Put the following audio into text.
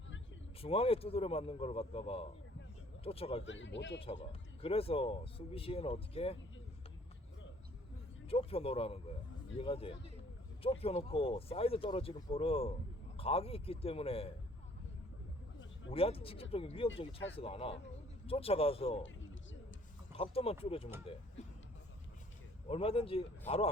중앙에 두드려 맞는 걸 갖다가 쫓아갈 때는 못 쫓아가. 그래서 수비 시에는 어떻게? 좁혀 놓으라는 거야. 이해가지? 좁혀 놓고 사이드 떨어지는 볼은 각이 있기 때문에 우리한테 직접적인 위협적인 찬스가 안 와. 쫓아가서 각도만 줄여주면 돼. 얼마든지 바로.